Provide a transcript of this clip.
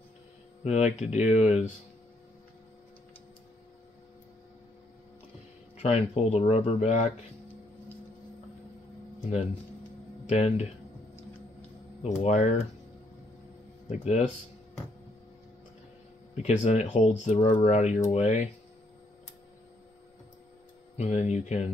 What I like to do is try and pull the rubber back and then bend the wire like this, because then it holds the rubber out of your way, and then you can